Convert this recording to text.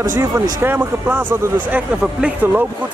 Hebben ze hier van die schermen geplaatst dat het dus echt een verplichte looproute